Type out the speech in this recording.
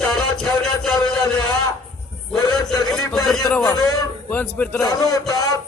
चारा छावण्या चालू झाल्या, गुरं जगली पाहिजेत म्हणून पंच फिरत चालू होतात.